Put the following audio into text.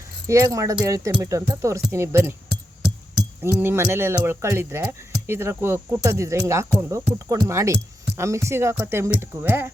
ಹೇಗೆ ಮಾಡೋದು ಎಳ್ಳು ತಂಬಿಟ್ಟು ಅಂತ ತೋರಿಸ್ತೀನಿ ಬನ್ನಿ. ಹಿಂಗೆ ನಿಮ್ಮ ಮನೇಲೆಲ್ಲ ಒಳ್ಕೊಳ್ಳಿದ್ರೆ ಈ ಥರ ಕುಟ್ಟೋದಿದ್ರೆ ಹಿಂಗೆ ಹಾಕ್ಕೊಂಡು ಕುಟ್ಕೊಂಡು ಮಾಡಿ. ಆ ಮಿಕ್ಸಿಗೆ ಹಾಕೋ ತಂಬಿಟ್ಕುವೆ.